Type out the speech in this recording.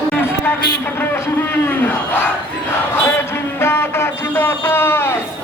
ইসলামী ছাত্র শিবির জিন্দাবাদ, জিন্দাবাদ।